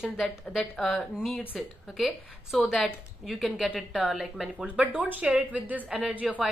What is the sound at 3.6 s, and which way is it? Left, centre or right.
Speech, centre.